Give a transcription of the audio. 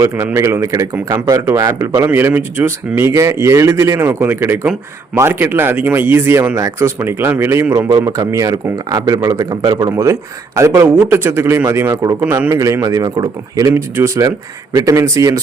உங்களுக்கு நன்மைகள் வந்து கிடைக்கும். Compare to apple பழம் எலுமிச்சை ஜூஸ் மிக எளிதிலே நமக்கு வந்து கிடைக்கும். மார்க்கெட்டில் அதிகமாக ஈஸியாக வந்து அக்சஸ் பண்ணிக்கலாம். விலையும் ரொம்ப ரொம்ப கம்மியாக இருக்கும் ஆப்பிள் பழத்தை கம்பேர் பண்ணும்போது. அதே போல் ஊட்டச்சத்துக்களையும் அதிகமாக கொடுக்கும், நன்மைகளையும் அதிகமாக கொடுக்கும். எலுமிச்சை ஜூஸில் விட்டமின் சி என்று